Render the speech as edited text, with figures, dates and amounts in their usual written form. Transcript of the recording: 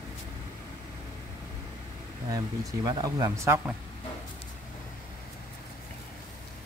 Đây, vị trí bắt ốc giảm sóc này.